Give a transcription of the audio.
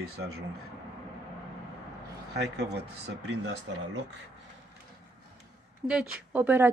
Să ajung. Hai că văd, să prind asta la loc. Deci, operația.